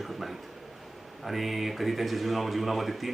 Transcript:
शकत नाहीत आणि कधी त्यांच्या जीवनामध्ये तीन.